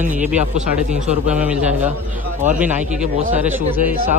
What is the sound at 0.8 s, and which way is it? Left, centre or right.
A man's voice, centre.